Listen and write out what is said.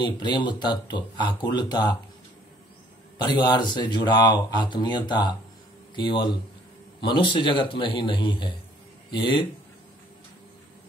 प्रेम तत्व, आकुलता, परिवार से जुड़ाव, आत्मीयता केवल मनुष्य जगत में ही नहीं है, ये।